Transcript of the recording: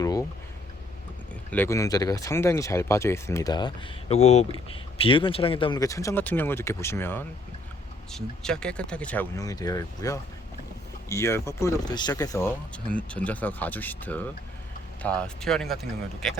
Legroom 자리가 상당히 잘 빠져 있습니다. 요거 비흡연 차량이다 보니까 천장 같은 경우에도 이렇게 보시면 진짜 깨끗하게 잘 운용이 되어 있고요. 2열 컵홀더부터 시작해서 전좌석 가죽 시트 다 스티어링 같은 경우에도 깨끗.